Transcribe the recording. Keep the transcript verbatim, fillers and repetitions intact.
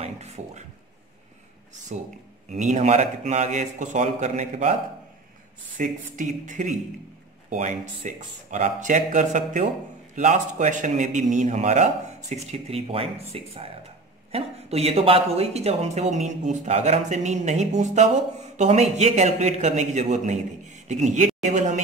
Point four. So mean हमारा कितना आ गया इसको सॉल्व करने के बाद, sixty three point six. और आप चेक कर सकते हो लास्ट क्वेश्चन में भी मीन हमारा sixty three point six आया था, है ना। तो ये तो बात हो गई कि जब हमसे वो मीन पूछता, अगर हमसे मीन नहीं पूछता वो तो हमें ये कैलकुलेट करने की जरूरत नहीं थी, लेकिन ये टेबल हमें।